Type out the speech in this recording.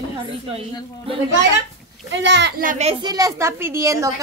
Vaya, la Bessie le está pidiendo.